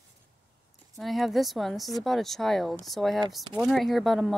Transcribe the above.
Then I have this one. This is about a child. So I have one right here about a mother.